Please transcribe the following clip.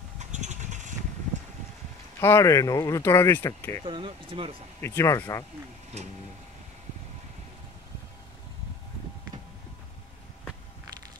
ハーレーのウルトラでしたっけ？ウルトラの103。 103？うん。